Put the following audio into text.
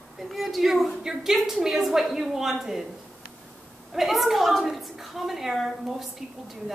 And yet you... Your gift to me is what you wanted. I mean, it's a common error. Most people do that.